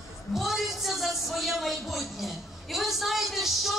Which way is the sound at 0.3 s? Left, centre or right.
Centre.